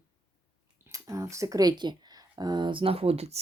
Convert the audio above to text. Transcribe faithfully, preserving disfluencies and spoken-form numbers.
В секреті знаходиться.